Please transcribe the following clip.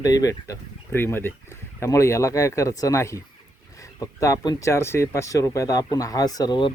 कुठेही भेटतं फ्रीमध्ये, त्यामुळे याला काय खर्च नाही. फक्त आपण 400-500 रुपयात आपण हा सर्व.